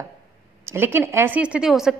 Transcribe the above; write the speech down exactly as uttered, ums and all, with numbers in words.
लेकिन ऐसी स्थिति हो सकती।